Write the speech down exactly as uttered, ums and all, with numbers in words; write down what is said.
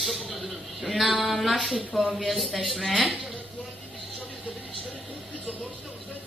Na naszej połowie jesteśmy.